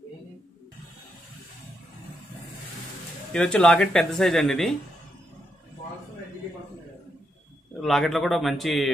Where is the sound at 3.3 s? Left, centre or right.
Centre.